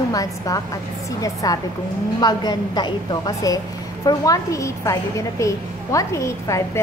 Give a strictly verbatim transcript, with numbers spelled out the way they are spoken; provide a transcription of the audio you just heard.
Months back at sinasabi kong maganda ito kasi for one three eight five, you're gonna pay one three eight five.